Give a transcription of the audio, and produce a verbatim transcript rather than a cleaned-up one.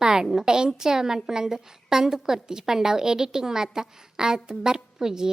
ಪಾಡ್ನು. ಎಂಚ ಮನ್ಪುನಂದು ಪಂದ್ ಕೊರ್ತಿಜಿ ಪಂಡ ಅವು ಎಡಿಟಿಂಗ್ ಮಾತ ಆತ್ ಬರ್ಪುಜಿ.